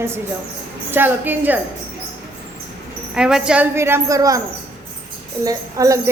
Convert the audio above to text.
બેસી જાઓ. ચાલો કિંજલ, અહીં વચ્ચે અલ્પવિરામ કરવાનું એટલે અલગ.